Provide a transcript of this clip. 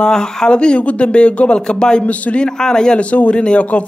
Xaaladihii ugu dambeeyay gobolka Baay, mas-uuliyiin caan ayaa lasoo warinaya.